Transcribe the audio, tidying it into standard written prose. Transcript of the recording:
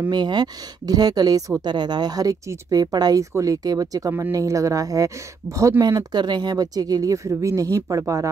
में है गृह कलेश होता रहता है हर एक चीज़ पे, पढ़ाई को लेके बच्चे का मन नहीं लग रहा है, बहुत मेहनत कर रहे हैं बच्चे के लिए, फिर भी नहीं पढ़ पा रहा।